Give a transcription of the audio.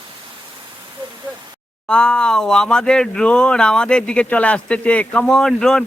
Wow, আমাদের drone আমাদের দিকে চলে আসতেছে। Come on drone.